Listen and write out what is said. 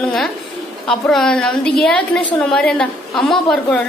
அப்புறம் நான் வந்து ஏற்கனவே சொன்ன மாதிரி அந்த அம்மா பார்க்கோட.